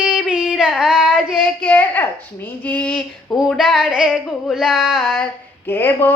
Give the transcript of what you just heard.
બિરાજે કે લક્ષ્મીજી ઉડાડે ગુલાલ કે.